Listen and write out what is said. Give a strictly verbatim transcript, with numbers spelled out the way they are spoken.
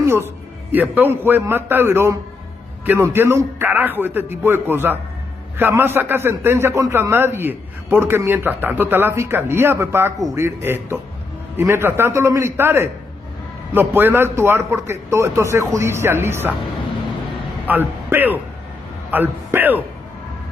Años y después un juez más tavirón que no entiende un carajo de este tipo de cosas, jamás saca sentencia contra nadie, porque mientras tanto está la fiscalía, pues, para cubrir esto. Y mientras tanto los militares no pueden actuar porque todo esto se judicializa. Al pedo, al pedo.